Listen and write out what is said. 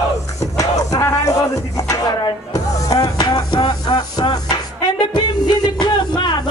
Ah, eu gosto desse beat, caralho. Ah, ah, ah, ah, ah. And the pimps in the club, man.